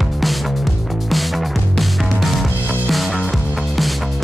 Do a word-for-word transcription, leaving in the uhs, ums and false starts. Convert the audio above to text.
(no speech)